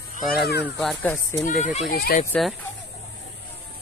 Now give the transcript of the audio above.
और अभी पार्क का सीन देखे कुछ इस टाइप से है।